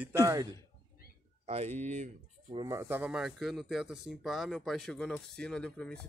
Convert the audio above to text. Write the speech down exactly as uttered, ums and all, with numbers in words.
De tarde. Aí, tipo, eu tava marcando o teto assim, pá, meu pai chegou na oficina, olhou pra mim assim.